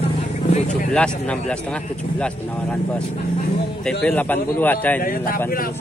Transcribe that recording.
17, 16,5, 17 penawaran bos. TB 80 ada ini 80.